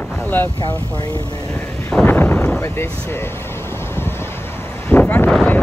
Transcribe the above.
I love California, man. But this shit. If I could live